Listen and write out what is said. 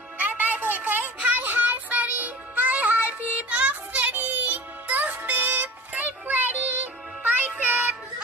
Bye bye, Pepe. Hi, hi, Freddy. Hi, hi, Piep. Dag Freddy. Dag Pip. Hi, Freddy. Bye, Pip.